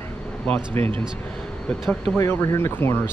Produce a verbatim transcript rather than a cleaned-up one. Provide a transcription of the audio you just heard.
Lots of engines. But tucked away over here in the corner.